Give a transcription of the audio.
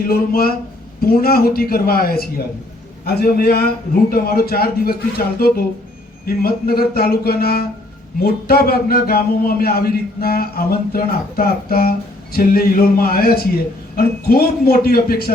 ઇલોલમાં પૂર્ણાહુતિ કરવા આવ્યા છીએ. આજે અમે આ રૂટ અમારો 4 દિવસથી ચાલતો હતો. હિંમતનગર તાલુકાના મોટા ભાગના ગામોમાં અમે આવી રીતના આમંત્રણ આપતા આપતા છેલ્લે ઇલોલમાં આવ્યા છીએ અને ખૂબ મોટી અપેક્ષા.